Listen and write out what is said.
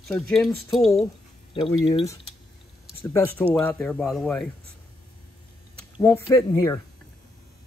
So Jim's tool that we use, it's the best tool out there, by the way, won't fit in here.